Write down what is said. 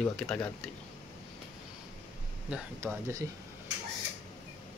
Juga kita ganti. Udah itu aja sih.